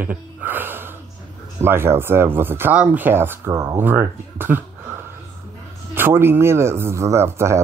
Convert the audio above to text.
Like I said, with the Comcast girl, 20 minutes is enough to have.